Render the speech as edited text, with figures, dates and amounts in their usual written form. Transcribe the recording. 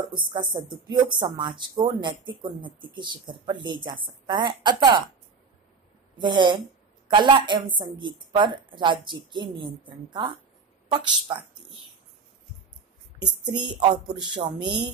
उसका सदुपयोग समाज को नैतिक उन्नति के शिखर पर ले जा सकता है। अतः वह कला एवं संगीत पर राज्य के नियंत्रण का पक्षपाती है। स्त्री और पुरुषों में।